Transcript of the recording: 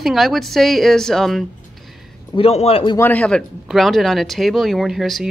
Thing I would say is we want to have it grounded on a table. You weren't here, so you